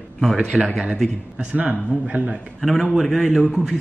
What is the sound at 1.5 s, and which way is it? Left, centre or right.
Speech, right.